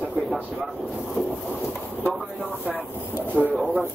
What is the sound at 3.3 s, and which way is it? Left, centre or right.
Speech, left.